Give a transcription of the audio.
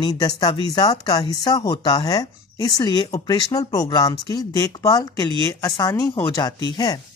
दस्तावेज़ात का हिस्सा होता है, इसलिए ऑपरेशनल प्रोग्राम्स की देखभाल के लिए आसानी हो जाती है।